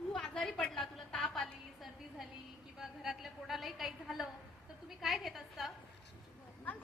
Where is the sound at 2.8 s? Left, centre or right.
Centre.